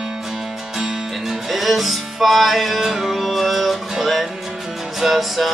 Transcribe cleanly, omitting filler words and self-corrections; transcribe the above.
And this fire will cleanse us.